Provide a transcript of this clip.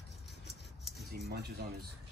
As he munches on his